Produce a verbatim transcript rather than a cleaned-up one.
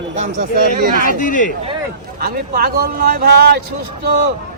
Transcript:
দাম চাচ্ছে। আমি পাগল নয় ভাই, সুস্থ।